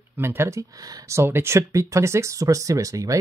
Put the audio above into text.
Mentality. So they treat Bit26 super seriously, right?